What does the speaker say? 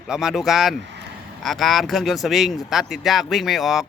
เรามาดูกัน อาการเครื่องยนต์สวิงสตาร์ทติดยากวิ่งไม่ออก